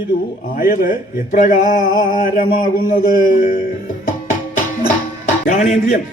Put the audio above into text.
ആയത് എപ്രകാരമാകുന്നത്? ഘ്രാണേന്ദ്രിയം.